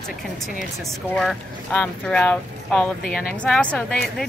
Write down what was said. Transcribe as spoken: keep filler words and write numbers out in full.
To continue to score um, throughout all of the innings. I also, they, they